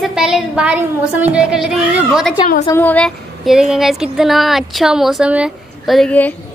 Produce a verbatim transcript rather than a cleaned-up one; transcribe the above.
पहले बाहर ही मौसम एंजॉय कर लेते हैं क्योंकि बहुत अच्छा मौसम हुआ है। ये देखें गाइस कितना अच्छा मौसम है। और देखिए।